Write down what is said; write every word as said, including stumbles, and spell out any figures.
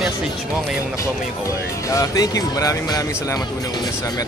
Message mo ngayong nakuha mo yung award? Uh, thank you. Maraming maraming salamat unang-una sa Metro.